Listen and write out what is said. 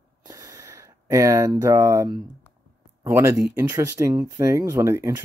And one of the interesting things,